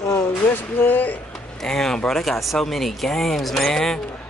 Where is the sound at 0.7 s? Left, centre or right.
Left.